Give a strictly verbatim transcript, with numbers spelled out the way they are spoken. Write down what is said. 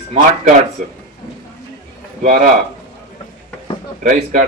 Smart cards ద్వారా rice card.